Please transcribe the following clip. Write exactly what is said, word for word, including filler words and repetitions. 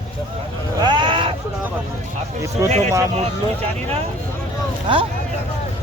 এই প্রথম আম উঠলো। হ্যাঁ।